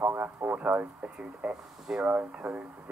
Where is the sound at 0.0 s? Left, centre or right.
Right.